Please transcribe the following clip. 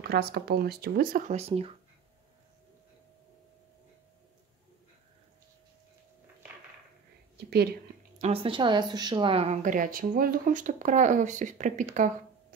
Краска полностью высохла с них. Теперь сначала я сушила горячим воздухом, чтобы в пропитках.